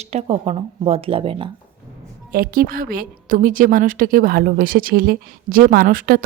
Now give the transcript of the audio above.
কখনো বদলাবে না। একইভাবে তুমি যে মানুষটাকে ভালোবেসেছিলে, যে মানুষটা।